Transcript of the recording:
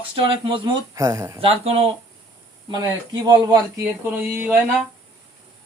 বক্সটা অনেক মজবুত। হ্যাঁ হ্যাঁ যার কোনো মানে কি বলবো আর কি, এর কোনো ই হয় না।